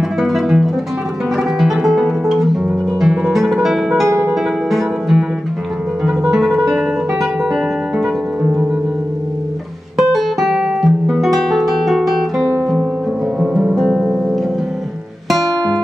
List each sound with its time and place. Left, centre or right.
0.2 s music: centre
4.1 s music: right
4.6 s music: centre
6.0 s guitar: centre
8.0 s harp: centre
9.9 s guitar: centre
13.4 s music: centre